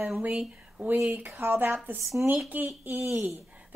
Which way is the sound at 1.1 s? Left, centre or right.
Right.